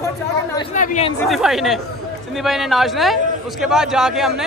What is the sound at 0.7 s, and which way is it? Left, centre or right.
Speech, left.